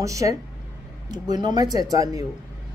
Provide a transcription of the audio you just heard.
Ṣẹ́ gbogbo iná mẹ́tẹ̀ẹ̀ta ni o.